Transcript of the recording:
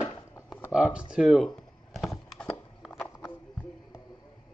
Box 2.